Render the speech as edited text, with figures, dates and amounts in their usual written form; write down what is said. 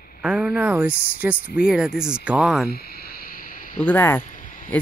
I don't know, it's just weird that this is gone. Look at that.